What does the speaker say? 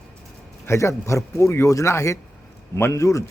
ह्याच्यात भरपूर योजना आहेत मंजूर.